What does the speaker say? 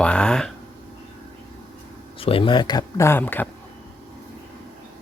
วา สวยมากครับด้ามครับ